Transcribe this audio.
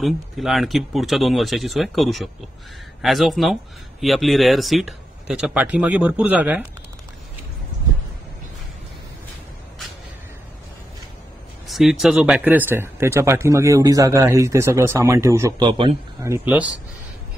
तिला आणखी पुढच्या 2 वर्षाची सोय करू शकतो. ॲज ऑफ नाव ही आपली रेअर सीट, त्याच्या पाठीमागे भरपूर जागा आहे. सीटचा जो बॅकरेस्ट आहे त्याच्या पाठीमागे एवढी जागा आहे जिथे सगळं सामान ठेवू शकतो आपण आणि प्लस.